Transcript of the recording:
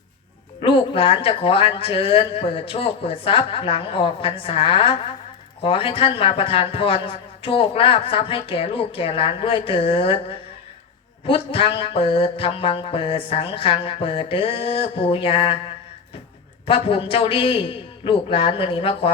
ลูกหลานจะขออัญเชิญ เปิดโชคเปิดทรัพย์หลังออกพรรษา ขอให้ท่านมาประทานพรโชคลาภทรัพย์ให้แก่ลูกแก่หลานด้วยเถิด พุทธังเปิดธรรมังเปิดสังฆังเปิดเด้อปู่ย่าพระภูมิเจ้าลี่ ลูกหลานมื้อนี้มาขอ